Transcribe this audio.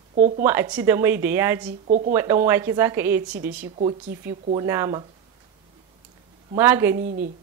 Ko kuma a ci da mai da yaji, ko kuma ɗan wake za ka iya ci da shi, ko kifi ko nama. Magani ne.